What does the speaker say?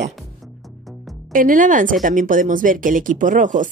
En el avance también podemos ver que el equipo rojo